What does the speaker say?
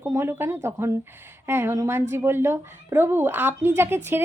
হলো কেন? তখন হ্যাঁ হনুমানজি বলল, প্রভু আপনি যাকে ছেড়ে